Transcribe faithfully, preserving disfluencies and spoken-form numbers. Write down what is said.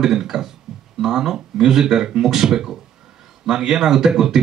ಕಾಸು ನಾನು music direct ಮುಗಿಸ್ಬೇಕು, ನನಗೇನಾಗುತ್ತೆ ಗೊತ್ತಿಲ್ಲ.